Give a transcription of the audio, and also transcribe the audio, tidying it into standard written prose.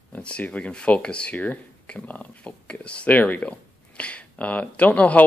Let's see if we can focus here. Come on, focus. There we go. Don't know how